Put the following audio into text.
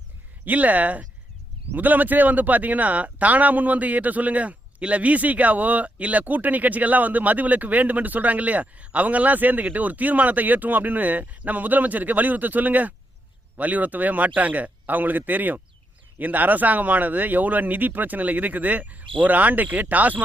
இல்லை முதலமைச்சரே வந்து பார்த்தீங்கன்னா தானா முன் வந்து ஏற்ற சொல்லுங்க. இல்லை விசிகாவோ இல்லை கூட்டணி கட்சிகள்லாம் வந்து மதுவிலக்கு வேண்டும் என்று சொல்கிறாங்க இல்லையா, அவங்கெல்லாம் சேர்ந்துக்கிட்டு ஒரு தீர்மானத்தை ஏற்றுவோம் அப்படின்னு நம்ம முதலமைச்சருக்கு வலியுறுத்த சொல்லுங்க. வலியுறுத்தவே மாட்டாங்க. அவங்களுக்கு தெரியும் இந்த அரசாங்கமானது எவ்வளோ நிதி பிரச்சனையில் இருக்குது. ஒரு ஆண்டுக்கு டாஸ்மாக்.